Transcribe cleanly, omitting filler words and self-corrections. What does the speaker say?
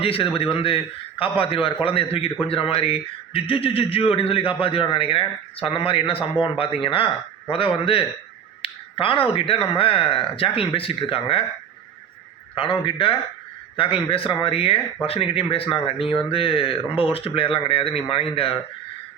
விஜய் சேதுபதி வந்து காப்பாற்றிடுவார், குழந்தைய தூக்கிட்டு கொஞ்சிற மாதிரி ஜுஜு ஜு ஜுஜு அப்படின்னு சொல்லி காப்பாற்றிடுவார்னு நினைக்கிறேன். ஸோ அந்த மாதிரி என்ன சம்பவம்னு பார்த்தீங்கன்னா, வந்து ராணவ் கிட்ட நம்ம ஜாக்லின் பேசிகிட்டு இருக்காங்க. ராணவ் கிட்ட ஜாக்லின் பேசுகிற மாதிரியே வர்ஷினிக்கிட்டையும் பேசுனாங்க. நீ வந்து ரொம்ப ஒர்ஸ்ட் பிளேயர்லாம் கிடையாது, நீ மனைண்ட.